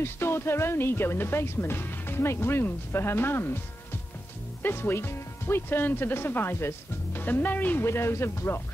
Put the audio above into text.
Who stored her own ego in the basement to make room for her man's. This week, we turn to the survivors, the Merry Widows of Rock.